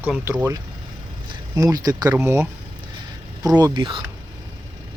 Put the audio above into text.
Контроль, мультикермо, пробіг.